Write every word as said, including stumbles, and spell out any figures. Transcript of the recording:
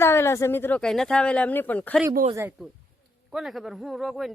આવેલા છે મિત્રો, કઈ નથી આવેલા એમ નહીં, પણ ખરી બહુ જાય તું. કોને ખબર હું રોગ હોય ને.